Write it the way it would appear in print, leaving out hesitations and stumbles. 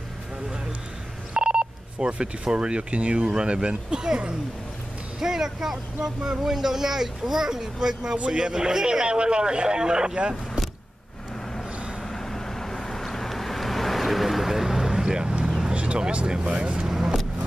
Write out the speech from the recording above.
454 radio, can you run a VIN? Taylor Cops broke my window now. Romney break my window. So you haven't learned yet? You haven't learned yet? You run the VIN? Yeah. She told me stand by.